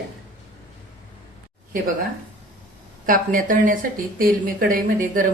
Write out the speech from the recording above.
हे बघा, कापण्या तळण्यासाठी तेल मी कढईमध्ये गरम.